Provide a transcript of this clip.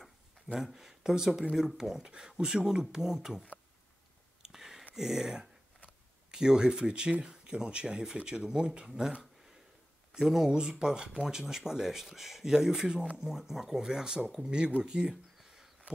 Né? Então esse é o primeiro ponto. O segundo ponto é que eu refleti, que eu não tinha refletido muito, né? Eu não uso PowerPoint nas palestras. E aí eu fiz uma conversa comigo aqui.